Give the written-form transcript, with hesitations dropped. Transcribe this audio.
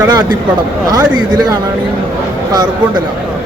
അടിപ്പടം ആ രീതിയിൽ കാണാണെങ്കിൽ ടർബോ ഉണ്ടല്ലോ.